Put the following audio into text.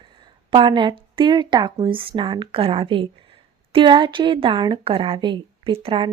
पाण्यात तीळ टाकून स्नान करावे. तिळाचे दान करावे. पितरांना.